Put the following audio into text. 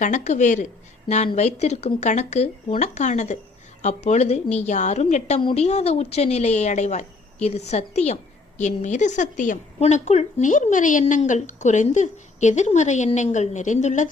கணக்கு வேறு. நான் வைத்திருக்கும் கணக்கு உனக்கானது. அப்பொழுது நீ யாரும் எட்ட முடியாத உச்ச நிலையை அடைவாய். இது சத்தியம், என் மீது சத்தியம். உனக்குள் நேர்மறை எண்ணங்கள் குறைந்து எதிர்மறை எண்ணங்கள் நிறைந்துள்ளது.